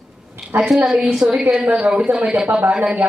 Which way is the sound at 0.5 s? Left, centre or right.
Right.